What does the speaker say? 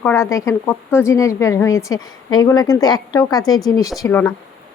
করা দেখেন কত জিনিস বের হয়েছে, এগুলো কিন্তু একটাও কাজের জিনিস ছিল না।